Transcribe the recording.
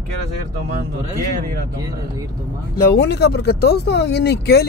Quiere seguir tomando, quiere ir a tomar. Quiere seguir tomando. La única, porque todos estaban bien y Kelly.